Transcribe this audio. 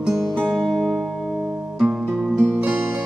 (no speech)